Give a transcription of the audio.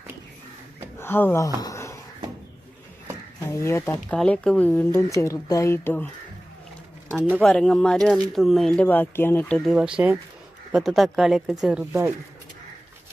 അല്ലോ, അയ്യോ, തക്കാളിയൊക്കെ വീണ്ടും ചെറുതായിട്ടോ. അന്ന് കുരങ്ങന്മാർ വന്ന് തിന്നതിന്റെ ബാക്കിയാണ് ഇട്ടത്. പക്ഷേ ഇപ്പോഴത്തെ തക്കാളിയൊക്കെ ചെറുതായി.